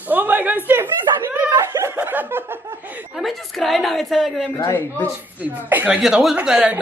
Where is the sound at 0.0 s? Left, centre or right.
Right.